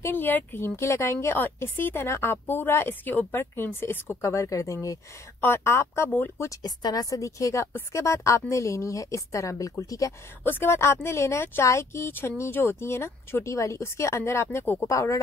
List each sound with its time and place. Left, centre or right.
0.0 s a woman's voice: left
6.6 s a woman's voice: left
10.4 s speech: left